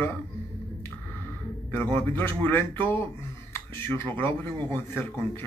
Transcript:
Pero como la pintura es muy lento, si os lo grabo tengo que hacer con tres.